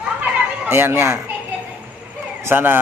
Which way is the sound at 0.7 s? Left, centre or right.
Right.